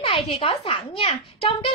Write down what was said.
Này thì có sẵn nha. Trong cái